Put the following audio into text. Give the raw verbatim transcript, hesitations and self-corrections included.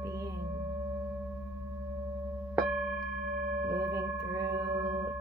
Being. Moving through.